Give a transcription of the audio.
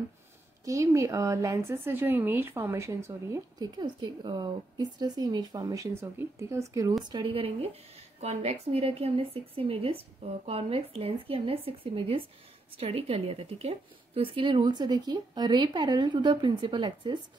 Concave lenses से जो image formation हो रही है, ठीक है, उसके किस तरह से इमेज फॉर्मेशन होगी, ठीक है, उसके रूल स्टडी करेंगे। कॉन्वेक्स मिरर की हमने 6 images, convex lens की हमने 6 इमेजेस स्टडी कर लिया था, ठीक है। तो इसके लिए रूल्स से देखिए, a ray parallel to the principal axis।